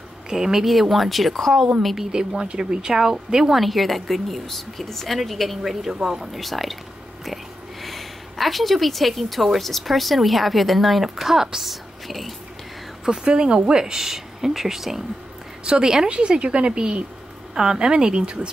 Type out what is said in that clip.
Okay, maybe they want you to call them. Maybe they want you to reach out. They want to hear that good news. Okay, this energy getting ready to evolve on their side. Okay. Actions you'll be taking towards this person. We have here the Nine of Cups. Okay. Fulfilling a wish. Interesting. So the energies that you're going to be emanating to this